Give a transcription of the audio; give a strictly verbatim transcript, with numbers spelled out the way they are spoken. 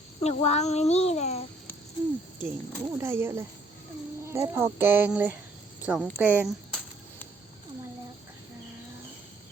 อยากวางไว้นี่แหละ อืมเก่งอู้ได้เยอะเลย ได้พอแกงเลย สองแกง เอามาแล้วครับ